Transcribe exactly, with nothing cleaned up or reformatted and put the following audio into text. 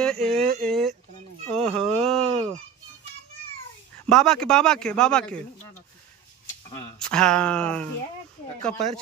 ए ए ओहो, बाबा के बाबा के बाबा के। हाँ, का पैर।